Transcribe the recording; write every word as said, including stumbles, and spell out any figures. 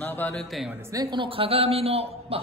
ナバル店はですね、この鏡の、まあ、